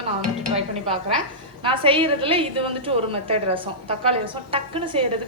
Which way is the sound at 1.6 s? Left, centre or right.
Centre.